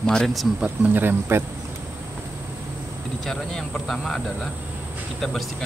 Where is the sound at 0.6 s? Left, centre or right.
Right.